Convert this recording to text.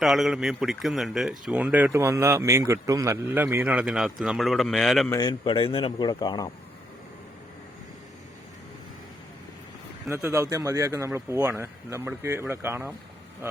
ആളുകൾ മീൻ പിടിക്കുന്നുണ്ട്. ചൂണ്ടയിട്ട് വന്ന മീൻ കിട്ടും. നല്ല മീനാണ് ഇതിനകത്ത്. നമ്മളിവിടെ മേലെ മീൻ പിടയുന്നത് നമുക്കിവിടെ കാണാം. ഇന്നത്തെ ദൗത്യം മതിയാക്കി നമ്മൾ പോവാണ്. നമ്മൾക്ക് ഇവിടെ കാണാം.